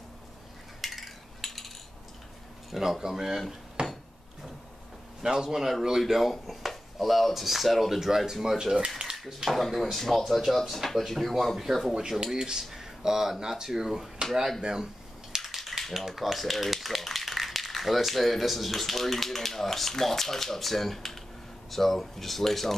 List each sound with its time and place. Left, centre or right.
0.7 s a sound: centre
2.7 s speech: centre
3.8 s dishes: right
5.2 s speech: centre
6.4 s a sound: centre
6.7 s speech: centre
8.7 s speech: right
9.1 s speech: centre
15.4 s a sound: centre
16.1 s speech: centre